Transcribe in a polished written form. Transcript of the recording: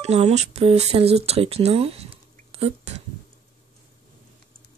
Normalement, je peux faire les autres trucs, non? Hop.